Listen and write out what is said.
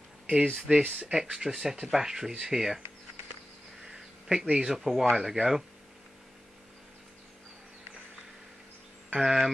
Is this extra set of batteries here. Picked these up a while ago.